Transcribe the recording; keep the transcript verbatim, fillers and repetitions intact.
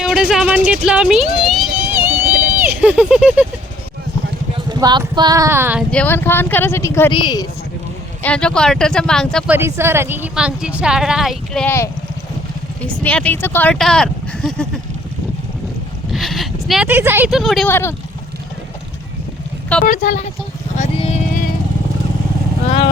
एवढं सामान घेतलं आम्ही. बाप्पा, जेवण खावण करायसाठी घरीच. हे आमच्या क्वार्टरचा मागचा परिसर आणि ही मागची शाळा इकडे आहे. ही स्नेहाताईचं क्वार्टर. स्नेहाताई, जा इथून उडी मारून. कपड झाला आता. अरे. वा.